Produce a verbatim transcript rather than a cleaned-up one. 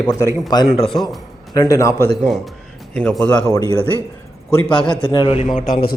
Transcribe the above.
பொறுத்த வரைக்கும் பதினொன்றரை ஷோ ரெண்டு நாற்பதுக்கும் இங்கே பொதுவாக ஓடுகிறது. குறிப்பாக திருநெல்வேலி மாவட்டம் அங்கே.